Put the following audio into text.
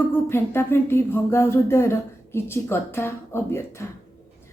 ଫେଣ୍ଟା ଫେଣ୍ଟି ଭଙ୍ଗା ହୃଦୟର କିଛି କଥା ଓ ବ୍ୟଥା।